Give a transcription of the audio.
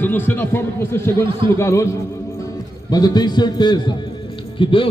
Eu não sei da forma que você chegou nesse lugar hoje, mas eu tenho certeza que Deus